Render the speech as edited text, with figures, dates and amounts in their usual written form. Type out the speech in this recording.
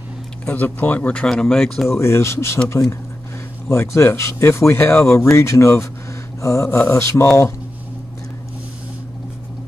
The point we're trying to make, though, is something like this. If we have a region of a small